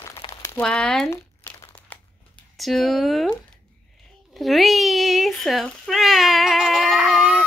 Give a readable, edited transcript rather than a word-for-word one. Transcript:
1, 2, 3. Surprise!